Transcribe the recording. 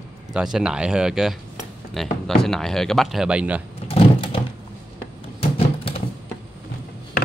Chúng ta sẽ nại hơi cái này, chúng ta sẽ nại hơi cái bách hơi bên rồi.